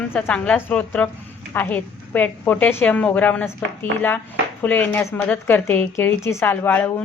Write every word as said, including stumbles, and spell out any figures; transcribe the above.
चांगला स्रोत आहेत. पेट पोटॅशियम मोगरा वनस्पतीला फुले येण्यास मदत करते. केळीची साल वाळवून.